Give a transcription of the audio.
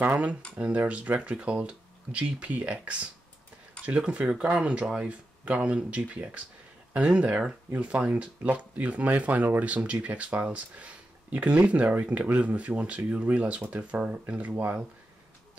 Garmin, and there's a directory called GPX. So you're looking for your Garmin Drive, Garmin GPX, and in there you'll find you may find already some GPX files. You can leave them there or you can get rid of them if you want to. You'll realize what they're for in a little while.